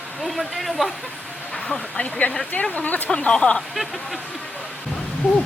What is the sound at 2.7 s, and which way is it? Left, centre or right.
Speech, left.